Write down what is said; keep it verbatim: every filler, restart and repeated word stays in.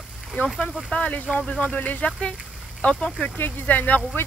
Et en fin de repas, les gens ont besoin de légèreté. En tant que cake designer.